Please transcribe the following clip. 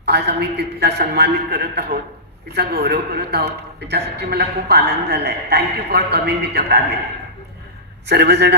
आज आम्ही तिला सन्मानित करत आहोत, तिचा गौरव करत आहोत, त्याच्यासाठी मला खूप आनंद झाला आहे. Thank you for coming with your family. सर्वजण.